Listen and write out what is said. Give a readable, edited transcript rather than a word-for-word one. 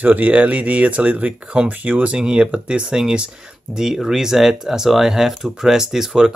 For the LED, it's a little bit confusing here, but this thing is the reset, so I have to press this for a